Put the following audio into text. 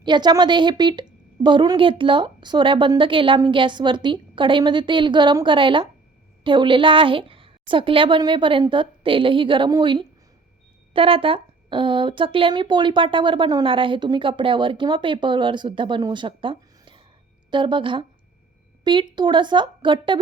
याच्यामध्ये हे पीठ भरून घेतलं, सोऱ्या बंद केला मी गॅसवरती. कढईमध्ये तेल गरम करायला ठेवलेलं आहे. चकल्या बनवेपर्यंत तेलही गरम होईल. तर आता चकल्या मी पोळीपाटावर बनवणार आहे, तुम्ही कपड्यावर किंवा पेपरवर सुद्धा बनवू शकता. तर बघा, पीठ थोडंसं घट्ट.